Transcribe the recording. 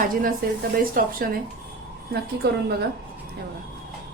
भाजी नसेल तर बेस्ट ऑप्शन आहे, नक्की करून बघा. हे बघा.